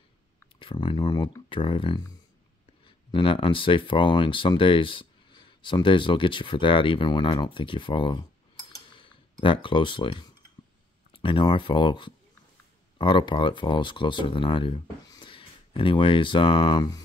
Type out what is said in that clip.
For my normal driving. And then that unsafe following. Some days they'll get you for that, even when I don't think you follow that closely. I know I follow, autopilot follows closer than I do. Anyways,